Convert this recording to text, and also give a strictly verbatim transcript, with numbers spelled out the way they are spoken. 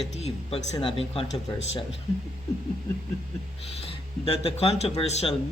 Pag sinabing controversial. That the controversial.